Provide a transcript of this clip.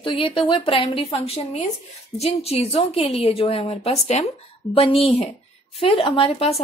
तो ये तो हुए primary function, means जिन चीजों के लिए जो है हमारे पास स्टेम बनी है। फिर हमारे पास।